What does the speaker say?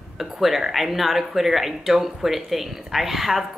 A quitter. I'm not a quitter. I don't quit at things. I have